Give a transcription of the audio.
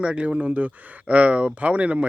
ಆಗಲಿ ಅನ್ನೋ ಒಂದು ಭಾವನೆ ನಮ್ಮ.